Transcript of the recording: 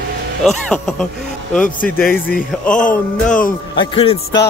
Oh, oopsie daisy. Oh no, I couldn't stop.